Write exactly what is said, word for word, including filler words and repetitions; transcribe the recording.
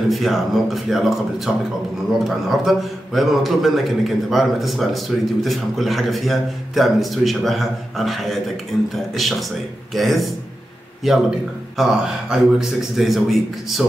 فيها عن موقف ليه علاقة بال topic أو بالموضوع بتاع النهارده، وهيبقى مطلوب منك انك انت بعد ما تسمع ال story دي وتفهم كل حاجة فيها تعمل story شبهها عن حياتك انت الشخصية. جاهز؟ يلا بينا. Ah, I work six days a week. So.